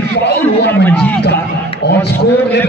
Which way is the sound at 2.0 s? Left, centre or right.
Left.